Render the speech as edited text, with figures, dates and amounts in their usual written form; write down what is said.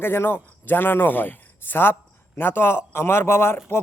যেন জানানো হয়। সাপ না তো আমার বাবার।